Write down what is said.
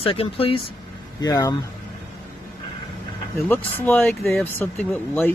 Second, please. Yeah, it looks like they have something with light.